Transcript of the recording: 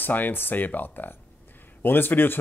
Science say about that? Well, in this video